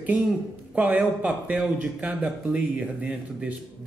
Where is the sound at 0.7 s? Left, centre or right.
Right.